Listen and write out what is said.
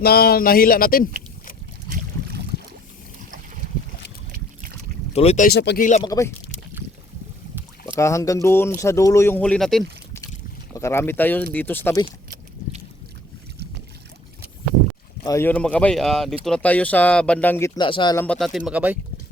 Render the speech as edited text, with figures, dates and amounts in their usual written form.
Na nahila natin. Tuloy tayo sa paghila, mga kabay. Baka hanggang doon sa dulo yung huli natin. Baka rami tayo dito sa tabi. Ayun na, mga kabay, dito na tayo sa bandang gitna sa lambat natin, mga kabay.